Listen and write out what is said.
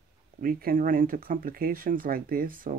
We can run into complications like this, so